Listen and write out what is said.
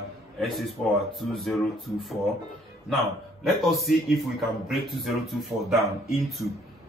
X raised power 2024. Now let us see if we can break 2024 down into